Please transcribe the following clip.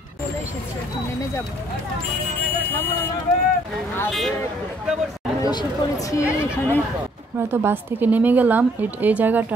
চলে এসেছি, এখন নেমে যাব। আমরা এসে পড়েছি এখানে। আমরা তো বাস থেকে নেমে গেলাম। এই জায়গাটা।